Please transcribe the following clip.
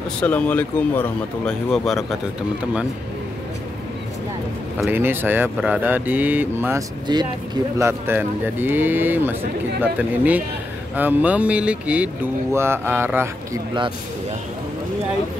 Assalamualaikum warahmatullahi wabarakatuh, teman-teman. Kali ini saya berada di Masjid Qiblatain. Jadi Masjid Qiblatain ini memiliki dua arah kiblat ya.